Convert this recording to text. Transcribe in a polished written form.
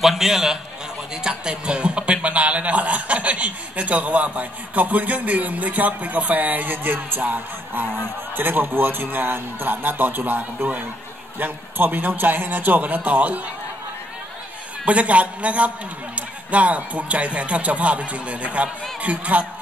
วันนี้เหรอ วันนี้จัดเต็มเลย เป็นมานานแล้วนะ เอาละ น้าโจก็ว่าไป ขอบคุณเครื่องดื่มนะครับ เป็นกาแฟเย็นๆจาก เจเล็กวังบัวทีมงานตลาดหน้าตอนจุฬากันด้วย ยังพอมีน้ำใจให้น้าโจกับน้าต่อ บรรยากาศนะครับ น่าภูมิใจแทนท่านเจ้าภาพจริงๆเลยนะครับคือคัก